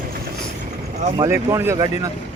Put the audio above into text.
માલિક કોણ છે ગાડીના?